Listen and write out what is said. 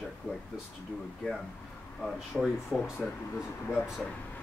Like this to do again, to show you folks that can visit the website.